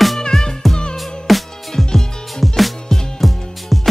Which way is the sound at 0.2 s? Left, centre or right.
Centre.